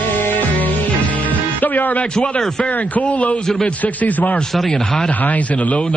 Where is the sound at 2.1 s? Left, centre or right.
Centre.